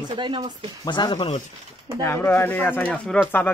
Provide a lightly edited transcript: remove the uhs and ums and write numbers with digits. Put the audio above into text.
नमस्ते। म साँझ फोन गर्छु। हाम्रो अहिले यहाँ छ, यहाँ सुरज।